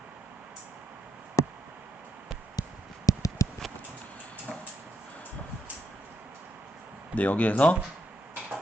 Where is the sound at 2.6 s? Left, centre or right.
Left.